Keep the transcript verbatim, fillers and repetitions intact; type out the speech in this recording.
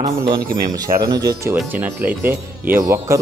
స్థానంలోనికి మేము శరణుజొచ్చి వచ్చినట్లయితే ఏ ఒక్కరూ.